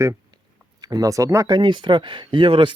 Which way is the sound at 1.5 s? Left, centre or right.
Right.